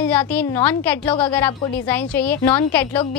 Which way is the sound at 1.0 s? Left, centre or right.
Centre.